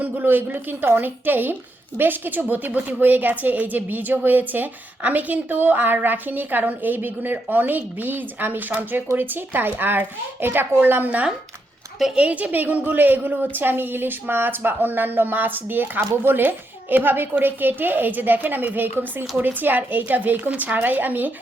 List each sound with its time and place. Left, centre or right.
0.0 s a woman's voice: right
12.1 s a woman's voice: right